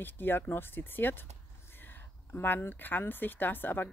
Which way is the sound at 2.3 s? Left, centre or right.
Left.